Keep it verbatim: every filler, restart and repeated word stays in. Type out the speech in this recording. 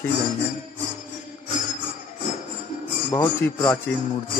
गई हैं। बहुत ही प्राचीन मूर्ति।